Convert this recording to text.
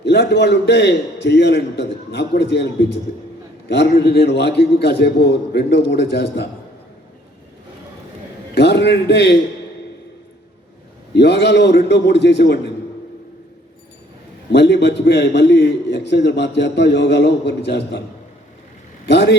ఇలాంటి వాళ్ళు ఉంటే చెయ్యాలని ఉంటుంది. నాకు కూడా చేయాలనిపించింది. కారణం ఏంటంటే నేను వాకింగ్ కాసేపు రెండో మూడో చేస్తా. కారణం ఏంటంటే యోగాలో రెండో మూడు చేసేవాడిని నేను. మళ్ళీ మర్చిపోయాయి, మళ్ళీ ఎక్సర్సైజ్ మార్చేస్తా, యోగాలో కొన్ని చేస్తాను. కానీ.